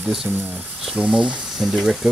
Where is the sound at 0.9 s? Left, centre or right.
Centre.